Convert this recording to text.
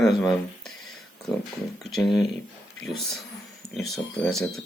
Нажимаємо кнопку включення і плюс. І все, появиться.